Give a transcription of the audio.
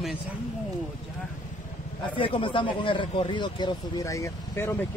Comenzamos ya. Así es, comenzamos con el recorrido. Quiero subir ahí, pero me